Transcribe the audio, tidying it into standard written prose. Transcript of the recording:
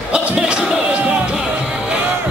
Let's make some noise, Babcock.